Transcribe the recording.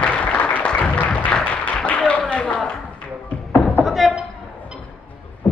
判定を行います。判定。